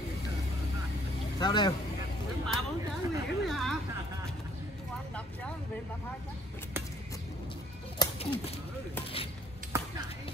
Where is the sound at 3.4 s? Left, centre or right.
Centre.